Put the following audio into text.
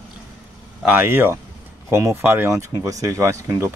Aí, ó, como eu falei ontem com vocês, eu acho que não deu.